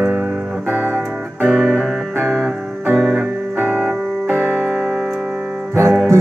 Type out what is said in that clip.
(no speech)